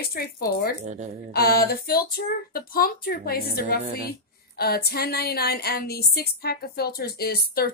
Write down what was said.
Straightforward. The filter, the pump to replace is roughly $10.99, and the 6-pack of filters is